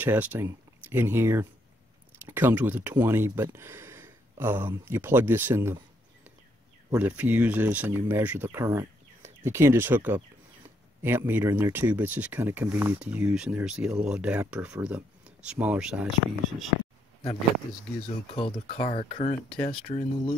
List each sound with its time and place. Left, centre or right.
0.0 s speech: centre
6.9 s speech: centre
18.3 s speech: left